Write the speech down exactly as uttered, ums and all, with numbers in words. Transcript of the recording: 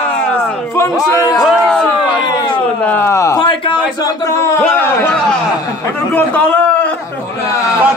风顺，顺啊！快高长大，我都过到了。